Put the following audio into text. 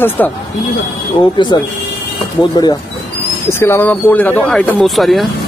सस्ता। Okay sir, बहुत बढ़िया। इसके अलावा मैं आपको और दिखाता हूँ, आइटम बहुत सारी है।